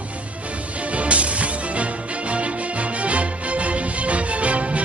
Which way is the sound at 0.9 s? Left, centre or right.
Right.